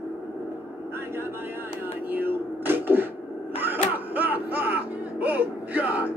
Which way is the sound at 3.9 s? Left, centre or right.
Right.